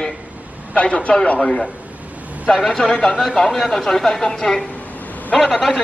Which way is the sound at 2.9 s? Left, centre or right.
Left.